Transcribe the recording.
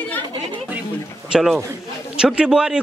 चलो छुट्टी बुआरी।